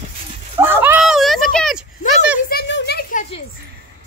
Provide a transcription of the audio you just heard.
Oh, that's a catch! No, he said no net catches.